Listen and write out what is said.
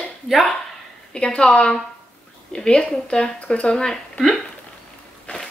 Ja. Vi kan ta, jag vet inte, ska vi ta den här? Mm.